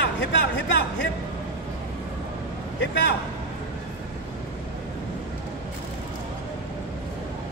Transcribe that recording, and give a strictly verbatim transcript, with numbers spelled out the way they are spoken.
Hip out, hip out, hip. Hip out.